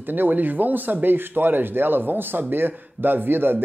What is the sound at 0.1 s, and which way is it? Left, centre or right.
Speech, right.